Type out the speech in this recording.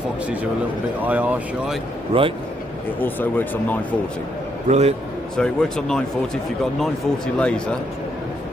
Foxes are a little bit IR shy. Right. It also works on 940. Brilliant. So it works on 940. If you've got a 940 laser,